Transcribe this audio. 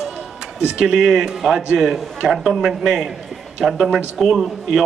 इसके लिए आज कैंटोनमेंट स्कूल।